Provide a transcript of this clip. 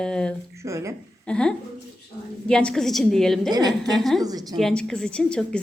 Şöyle. Aha. Genç kız için diyelim, değil mi? Evet, genç kız için. Genç kız için çok güzel.